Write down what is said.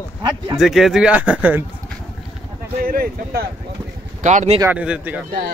जे के दिया। काट नहीं, काट नहीं देती, काट।